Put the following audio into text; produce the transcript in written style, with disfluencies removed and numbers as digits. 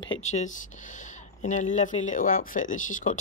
Pictures in her lovely little outfit that she's got.